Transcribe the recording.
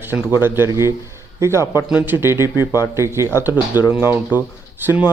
Accident కూడా జరిగి ఇక అప్పటి నుంచి టీడీపీ పార్టీకి అతడు దూరంగా ఉంటూ సినిమా.